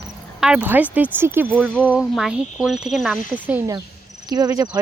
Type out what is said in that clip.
আর voice দিচ্ছি কি বলবো, মাহি কোল থেকে নামতেছেই না, কিভাবে যে ভয়েস।